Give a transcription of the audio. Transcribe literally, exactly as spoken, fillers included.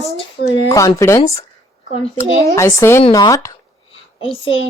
Full confidence. Confidence. I say not. I say.